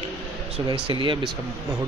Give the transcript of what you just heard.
So guys चलिए अब इसका।